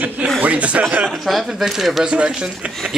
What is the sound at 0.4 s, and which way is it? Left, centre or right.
Speech, right.